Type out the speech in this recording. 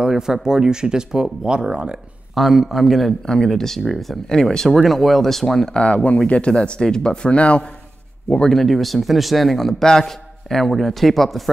Your fretboard, you should just put water on it. I'm gonna disagree with him. Anyway, so we're gonna oil this one when we get to that stage, but for now, what we're gonna do is some finish sanding on the back, and we're gonna tape up the